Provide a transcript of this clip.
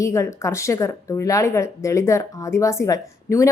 സ്ത്രീകൾ, കർഷകർ, തൊഴിലാളികൾ, ദളിതർ, ആദിവാസികൾ,